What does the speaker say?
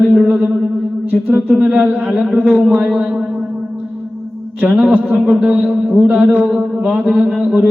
ഉള്ളതും ചിത്രത്തുന്നലാൽ അലങ്കൃതവുമായ ചണവസ്ത്രം കൊണ്ട് കൂടാരവാതിലിന് ഒരു